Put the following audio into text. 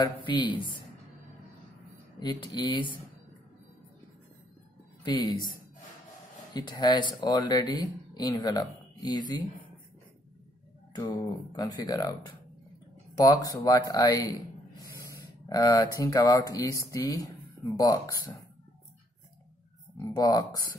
Herpes. It is peas. It has already enveloped. Easy to configure out. Box, what I think about is the box. Box.